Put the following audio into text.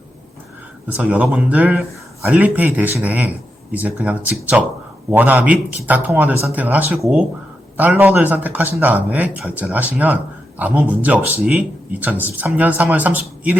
그래서 여러분들 알리페이 대신에 이제 그냥 직접 원화 및 기타 통화를 선택을 하시고 달러를 선택하신 다음에 결제를 하시면 아무 문제 없이 2023년 3월 31일.